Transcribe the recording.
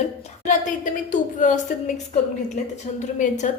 तर आता इथे मी तूप व्यवस्थित मिक्स करून घेतले. त्याच्यानंतर मी याच्यात